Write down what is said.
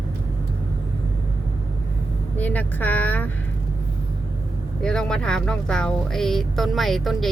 นี่นะคะ เดี๋ยวต้องมาถามน้องสาวไอ้ต้นไม้ต้นให